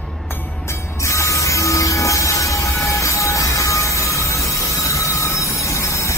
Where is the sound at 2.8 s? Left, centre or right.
Left.